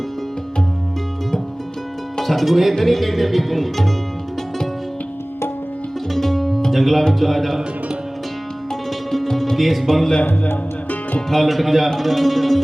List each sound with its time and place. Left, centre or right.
2.2 s music: centre
6.1 s music: centre
6.7 s speech: centre
7.1 s music: centre
9.3 s music: centre
10.4 s music: left
11.3 s music: centre